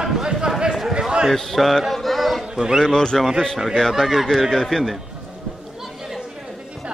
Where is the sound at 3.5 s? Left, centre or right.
Centre.